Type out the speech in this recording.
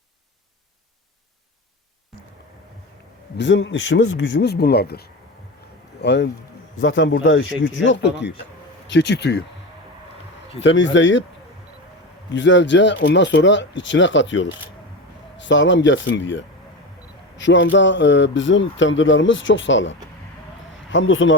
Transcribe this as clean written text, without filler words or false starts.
Bizim işimiz gücümüz bunlardır. Yani zaten burada iş gücü yoktur ki. Keçi tüyü. Temizleyip güzelce ondan sonra içine katıyoruz. Sağlam gelsin diye. Şu anda bizim tendırlarımız çok sağlam. Hamdolsun.